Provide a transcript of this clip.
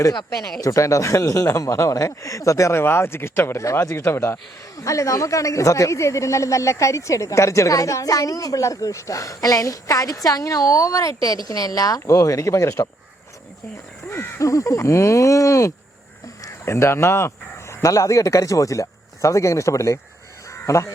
പപ്പേനെ കഴിച്ചു. ചുട്ടതിന്റെ നല്ല മണമാണേ. സത്യം പറഞ്ഞാൽ വാവച്ചിക്ക് ഇഷ്ടപ്പെട്ടില്ല. വാവച്ചിക്ക് ഇഷ്ടപ്പെട്ടാ? അല്ല, നമുക്കാണെങ്കിൽ ഫ്രൈ ചെയ്തിരുന്നാലും നല്ല കരിച്ചെടുക്കണം. കരിച്ചെടുക്കണം. അതാണ് എനിക്കും പിള്ളേർക്കും ഇഷ്ടം. അല്ല, എനിക്ക് കരിച്ച അങ്ങനെ ഓവറായിട്ട് കരിക്കണല്ല. ഓ, എനിക്ക് ഭയങ്കര ഇഷ്ടം. എന്റെ അണ്ണാ, നല്ല അധികമായിട്ട് കരിച്ചു പോച്ചില്ല. സവിതയ്ക്ക് അങ്ങനെ ഇഷ്ടപ്പെട്ടില്ലേ അണ്ണാ?